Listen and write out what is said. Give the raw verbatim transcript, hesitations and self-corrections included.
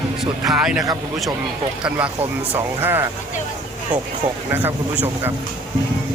สุดท้ายนะครับคุณผู้ชม หก ธันวาคม สองห้าหกหก นะครับคุณผู้ชมครับ